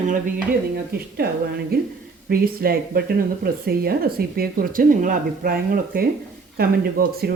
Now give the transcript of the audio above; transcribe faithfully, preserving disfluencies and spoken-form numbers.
ഞങ്ങളെ വീഡിയോ നിങ്ങൾക്ക് ഇഷ്ടമാവുകയാണെങ്കിൽ please like button ഒന്ന് പ്രസ് ചെയ്യുക. റെസിപ്പിയെക്കുറിച്ച് നിങ്ങളെ അഭിപ്രായങ്ങളൊക്കെ കമൻറ്റ് ബോക്സിലൂടെ.